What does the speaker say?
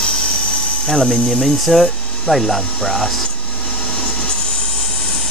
Aluminium insert, they love brass.